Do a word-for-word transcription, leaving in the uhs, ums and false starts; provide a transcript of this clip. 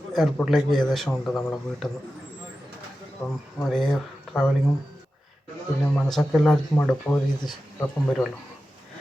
എയർപോർട്ടിലേക്ക് ഏകദേശം ഉണ്ട് നമ്മളെ വീട്ടിൽ നിന്ന്. അപ്പം ഒരേ ട്രാവലിങ്ങും പിന്നെ മനസ്സൊക്കെ എല്ലാവർക്കും മടുപ്പ് രീതി കുഴപ്പം വരുമല്ലോ.